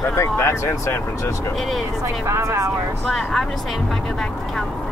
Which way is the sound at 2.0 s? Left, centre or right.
Right.